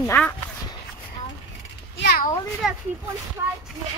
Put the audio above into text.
Not. Yeah, only the people try to.